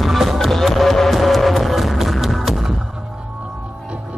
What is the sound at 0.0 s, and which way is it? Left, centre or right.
Music, centre.